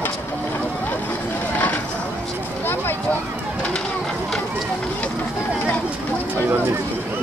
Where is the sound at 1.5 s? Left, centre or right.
Left.